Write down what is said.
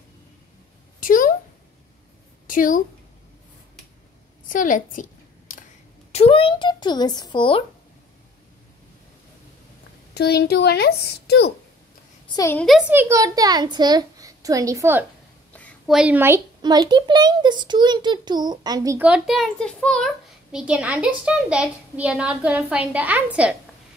2, 2. So let's see. 2 into 2 is 4. 2 into 1 is 2. So in this we got the answer 24. While multiplying this 2 into 2 and we got the answer 4, we can understand that we are not going to find the answer.